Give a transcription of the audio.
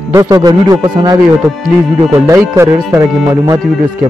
दोस्तों, अगर वीडियो पसंद आ गई हो तो प्लीज़ वीडियो को लाइक करें और इस तरह की मालूमाती वीडियोस के।